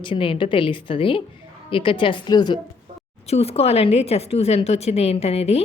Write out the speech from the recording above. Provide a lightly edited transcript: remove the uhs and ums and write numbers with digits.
వచ్చింది ఏంటో తెలుస్తుంది. ఇక చెస్ట్ లూజ్ చూసుకోవాలండి, చెస్ట్ లూజ్ ఎంత వచ్చింది ఏంటనేది.